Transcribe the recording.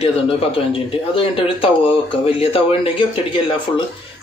അതുണ്ട് 10-15 മിനിറ്റ്. അത് കഴിഞ്ഞിട്ട് ഒരു തവ വെക്കുക. വലിയ തവ ഉണ്ടെങ്കിൽ ഒറ്റയടിക്ക് എല്ലാം ഫുള്ള്.